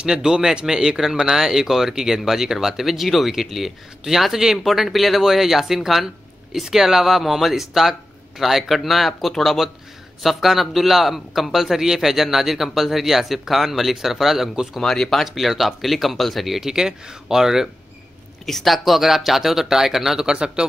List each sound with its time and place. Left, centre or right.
0.0 s a man's voice: right
4.6 s a man's voice: centre
14.8 s speech: centre
15.2 s speech: centre
16.5 s a man's voice: centre
18.4 s speech: centre
18.9 s a man's voice: centre
20.2 s speech: right